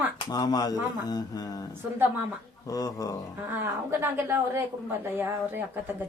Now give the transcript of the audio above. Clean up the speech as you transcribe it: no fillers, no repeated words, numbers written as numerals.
மாமா ஆகுது. மாமா. சொந்த மாமா. ஓஹோ. அவங்க நாங்க எல்லாம் ஒரே குடும்பம் இல்லையா, ஒரே அக்கா தங்கச்சி.